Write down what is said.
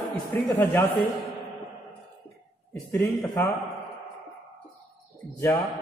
Spring तथा जा से, स्प्रिंग तथा जा।